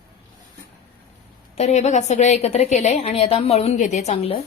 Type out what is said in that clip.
तर हे बघा, सगळं एकत्र केलंय आणि आता मळून घेते चांगलं.